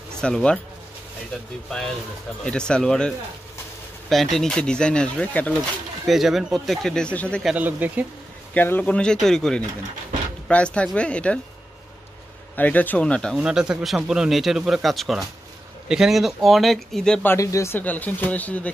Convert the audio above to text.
সালোয়ার, এটা সালোয়ারের প্যান্টের নিচে ডিজাইন আসবে। ক্যাটালগ পেয়ে যাবেন প্রত্যেকটা ড্রেসের সাথে, ক্যাটালগ দেখে ক্যাটালগ অনুযায়ী তৈরি করে নেবেন। প্রাইস থাকবে এটার। আর এটা হচ্ছে ওনাটা, ওনাটা থাকবে সম্পূর্ণ নেটের উপরে কাজ করা। এখানে কিন্তু অনেক ঈদের পার্টি ড্রেসের কালেকশন চলে এসেছে।